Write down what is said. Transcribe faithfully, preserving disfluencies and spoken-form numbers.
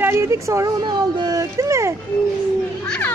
Yedik, sonra onu aldık, değil mi?